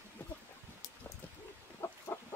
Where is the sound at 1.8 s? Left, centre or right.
Left.